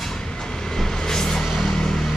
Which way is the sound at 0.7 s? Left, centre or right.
Centre.